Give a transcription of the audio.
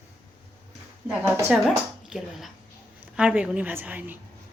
দেখা হচ্ছে আবার বিকেলবেলা। আর বেগুনি ভাজা হয়নি।